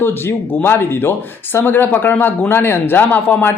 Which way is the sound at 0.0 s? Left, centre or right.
Left.